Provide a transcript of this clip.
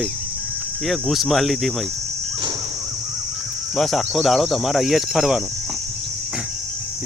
એ ઘૂસ માર લીધી મય. બસ આખો દાડો તમારે અહીંયા જ ફરવાનું.